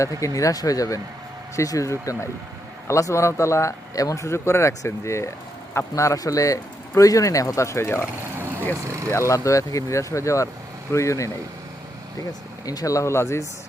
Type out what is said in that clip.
থেকে নিরাশ হয়ে যাবেন, সেই সুযোগটা নাই। আল্লাহ সুবহানাহু ওয়া তাআলা এমন সুযোগ করে রাখছেন যে আপনার আসলে প্রয়োজনই নেই হতাশ হয়ে যাওয়ার, ঠিক আছে? যে আল্লাহর দয়া থেকে নিরাশ হয়ে যাওয়ার প্রয়োজনই নেই, ঠিক আছে? ইনশাআল্লাহুল আজিজ।